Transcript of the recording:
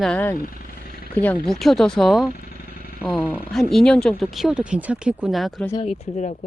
그냥 묵혀둬서 한 2년 정도 키워도 괜찮겠구나 그런 생각이 들더라고요.